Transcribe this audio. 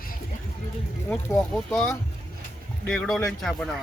હું પોકું તો ડેગડો લઈને ચા બનાવવા.